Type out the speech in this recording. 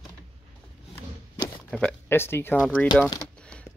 Have a SD card reader.